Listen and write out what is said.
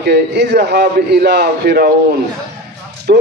ইজহাব ইলা ফিরাউন।